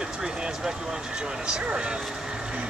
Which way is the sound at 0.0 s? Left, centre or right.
Centre.